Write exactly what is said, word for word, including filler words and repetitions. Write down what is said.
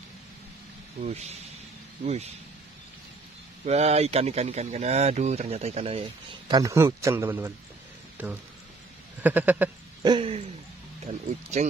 Wush, wush. Wah, ikan, ikan, ikan, ikan. Aduh, ternyata ikan aja. Ikan uceng teman-teman. Tuh. Ikan uceng.